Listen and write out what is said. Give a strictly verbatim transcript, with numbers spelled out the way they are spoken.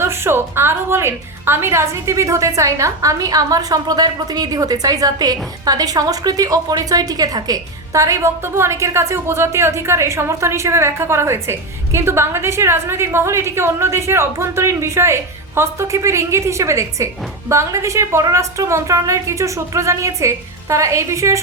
সদস্য আরও বলেন, আমি রাজনীতিবিদ হতে চাই না, আমি আমার সম্প্রদায়ের প্রতিনিধি হতে চাই, যাতে তাদের সংস্কৃতি ও পরিচয় টিকে থাকে। তার এই বক্তব্য অনেকের কাছে উপজাতীয় অধিকারে সমর্থন হিসেবে ব্যাখ্যা করা হয়েছে, কিন্তু বাংলাদেশের রাজনৈতিক মহল এটিকে অন্য দেশের অভ্যন্তরীণ বিষয়ে হস্তক্ষেপের ইঙ্গিত হিসেবে দেখছে। বাংলাদেশের পররাষ্ট্র মন্ত্রণালয়ের কিছু সূত্র জানিয়েছে, তারা এই বিষয়ে।